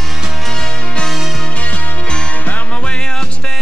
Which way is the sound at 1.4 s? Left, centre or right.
Left.